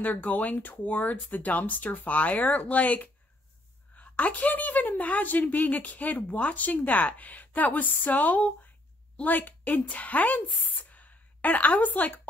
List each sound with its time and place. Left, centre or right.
0.0 s a woman's voice: left